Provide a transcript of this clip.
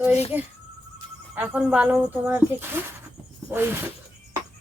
তো এদিকে এখন বানাবো তোমার আর কি একটু ওই।